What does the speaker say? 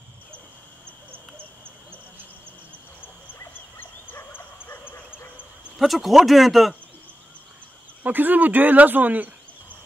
ད་ཁྱོད་ག་པར་འགྲོ་ཡིན་ད། ང་ཁྱོད་ཚོ་མཉམ་པོ་འགྲོ་ཡིན་ལབ་སོང་ནི།